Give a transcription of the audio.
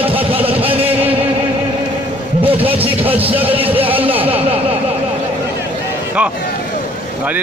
Taka tsakanin bokaci kashi gari sai Allah. To, ga dai.